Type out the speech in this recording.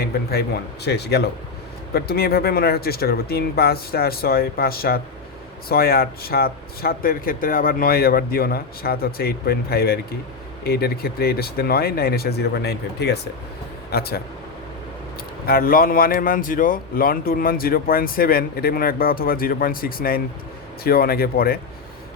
9.51, শেষ গেল। বাট তুমি এভাবে মনে রাখার চেষ্টা করবো, 3 5 4 6 5 7 6 8 7, 7-এর ক্ষেত্রে আবার 9 আবার দিও না, 7 হচ্ছে 8.5 আর কি। 8-এর ক্ষেত্রে 8-এর সাথে 9, 9-এর সাথে 0.95, ঠিক আছে। আচ্ছা, আর লন ওয়ানের মান 0, লন টুর মান 0.7, এটাই মনে রাখবা, অথবা 0.693ও অনেকে পড়ে।